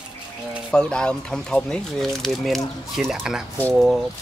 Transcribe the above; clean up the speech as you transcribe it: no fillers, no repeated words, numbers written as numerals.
ស្ពៅដើមធំធំនេះវាមានជាលក្ខណៈពណ៌។